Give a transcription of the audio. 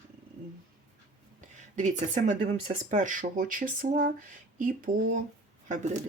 Дивіться, це ми дивимося з першого числа і по, хай буде.